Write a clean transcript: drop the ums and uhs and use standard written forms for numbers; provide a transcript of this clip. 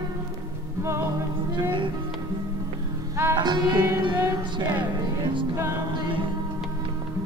Voices, I hear the chariots coming.